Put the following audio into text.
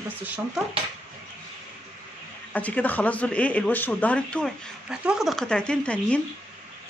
بس الشنطة ادي كده خلاص، دول إيه الوش والظهر بتوعي. رحت واخده قطعتين تانيين.